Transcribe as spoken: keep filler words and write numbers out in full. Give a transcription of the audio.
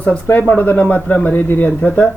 Subscribe ಮಾಡೋದನ್ನು ಮಾತ್ರ ಮರೆಯದಿರಿ ಅಂತ ಹೇಳ್ತಾ.